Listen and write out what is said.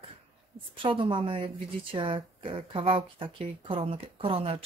Z przodu mamy, jak widzicie, kawałki takiej koroneczki.